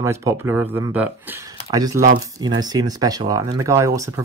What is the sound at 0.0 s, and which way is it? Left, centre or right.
Speech, centre.